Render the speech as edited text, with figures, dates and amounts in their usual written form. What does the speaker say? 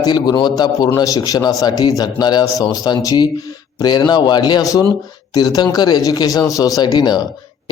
गुणवत्तापूर्ण शिक्षणासाठी झटणाऱ्या संस्थांची प्रेरणा वाढली असून तीर्थंकर एज्युकेशन सोसायटीनं.